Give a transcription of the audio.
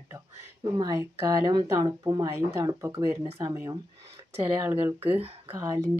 കേട്ടോ. മഴക്കാലം തണുപ്പും മഴയും തണുപ്പൊക്കെ വരുന്ന സമയം ചില ആളുകൾക്ക് കാലിന്റെ.